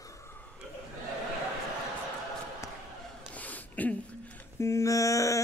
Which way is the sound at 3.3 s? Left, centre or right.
Left.